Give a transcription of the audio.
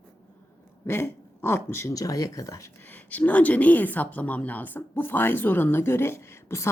Ve 60. aya kadar. Şimdi önce neyi hesaplamam lazım? Bu faiz oranına göre bu